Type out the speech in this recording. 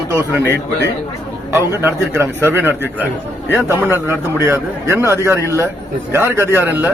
2008 படி அவங்க நடத்திருக்கிறாங்க, சர்வே நடத்திருக்கிறாங்க. ஏன் தமிழ்நாட்டில் நடத்த முடியாது? என்ன அதிகாரம் இல்ல? யாருக்கு அதிகாரம் இல்ல?